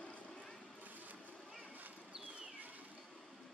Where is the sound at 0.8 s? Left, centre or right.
Right.